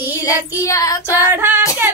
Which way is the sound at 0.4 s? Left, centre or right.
Right.